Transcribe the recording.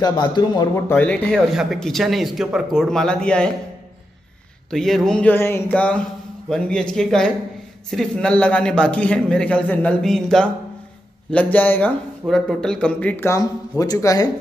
का बाथरूम और वो टॉयलेट है और यहाँ पे किचन है, इसके ऊपर कोड माला दिया है। तो ये रूम जो है इनका 1 BHK का है, सिर्फ नल लगाने बाकी है। मेरे ख्याल से नल भी इनका लग जाएगा। पूरा टोटल कंप्लीट काम हो चुका है।